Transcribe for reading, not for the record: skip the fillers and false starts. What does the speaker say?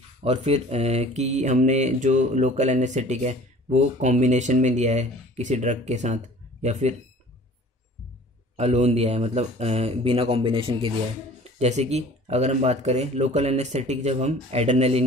और फिर कि हमने जो लोकल एनेस्थेटिक है वो कॉम्बिनेशन में दिया है किसी ड्रग के साथ, या फिर अलोन दिया है, मतलब बिना कॉम्बिनेशन के दिया है। जैसे कि अगर हम बात करें लोकल एनेस्थेटिक, जब हम एड्रेनलिन।